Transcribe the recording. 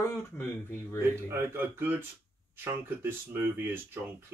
Road movie, really. A good chunk of this movie is John